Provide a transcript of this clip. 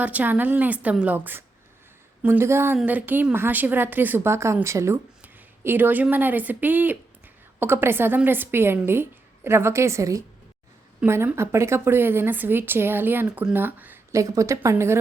Our channel Nestham vlogs. ముందుగా అందరికీ మహాశివరాత్రి శుభాకాంక్షలు. ఈరోజు మన రెసిపీ ఒక ప్రసాదం రెసిపీ అండి, రవ్వ కేసరి. మనం అప్పటికప్పుడు ఏదైనా స్వీట్ చేయాలి అనుకున్నా, లేకపోతే పండుగ.